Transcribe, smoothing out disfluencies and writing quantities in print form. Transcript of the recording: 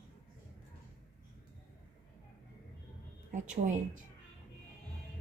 આ 6 ઇંચ.